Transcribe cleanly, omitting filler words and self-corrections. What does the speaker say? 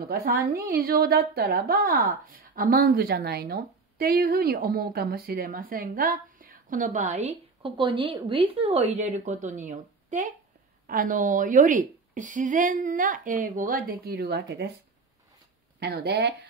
か3人以上だったらば、among じゃないのっていうふうに思うかもしれませんが、この場合、ここに with を入れることによって、より自然な英語ができるわけです。なので、